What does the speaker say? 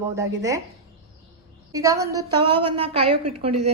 ಬಹುದಾಗಿದೆ. ಈಗ ಒಂದು ತವಾವನ್ನು ಕಾಯೋಕೆ ಇಟ್ಕೊಂಡಿದ್ದೇನೆ.